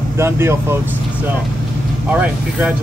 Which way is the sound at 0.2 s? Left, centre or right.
Centre.